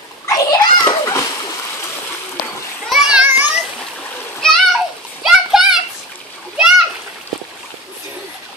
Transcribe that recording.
Jack, catch! Jack!